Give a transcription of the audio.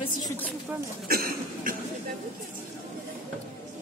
Si je suis dessus ou pas, mais.